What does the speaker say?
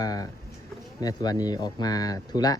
แม่สุวรรณีออกมาธุระ